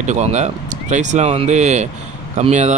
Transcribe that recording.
கேட்டுக்கோங்க. ப்ரைஸ்லாம் வந்து கம்மியாக தான்.